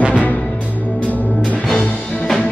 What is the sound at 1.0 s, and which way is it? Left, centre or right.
Music, left.